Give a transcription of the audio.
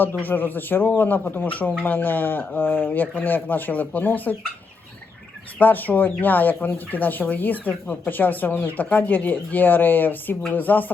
Дуже розочарована, тому що в мене, як вони почали поносити, з першого дня, як вони тільки почали їсти, почався у них така діарея, всі були засрані.